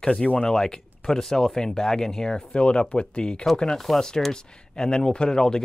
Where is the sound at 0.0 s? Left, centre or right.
Centre.